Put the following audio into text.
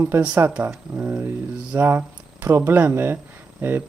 Rekompensata za problemy.